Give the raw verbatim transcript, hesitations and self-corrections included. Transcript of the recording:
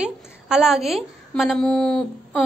అలాగే మనము.